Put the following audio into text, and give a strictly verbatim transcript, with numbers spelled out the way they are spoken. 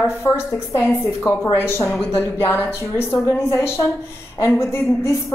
Our first extensive cooperation with the Ljubljana Tourist Organization, and within this